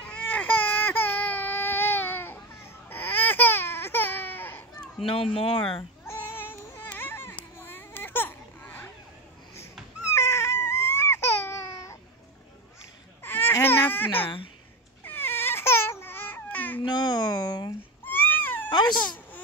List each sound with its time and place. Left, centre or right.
0.0 s baby cry: centre
5.0 s speech: left
6.0 s a sound: left
6.9 s baby cry: left
10.1 s baby cry: left
13.2 s baby cry: left
16.8 s a sound: left
18.0 s a sound: left
18.7 s wail: left